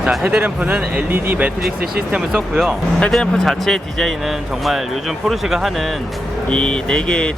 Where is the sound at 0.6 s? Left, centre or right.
Centre.